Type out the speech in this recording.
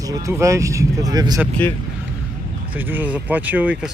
Żeby tu wejść, te dwie wysepki, ktoś dużo zapłacił i.